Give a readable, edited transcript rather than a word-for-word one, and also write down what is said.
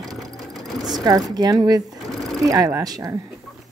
Scarf again with the eyelash yarn.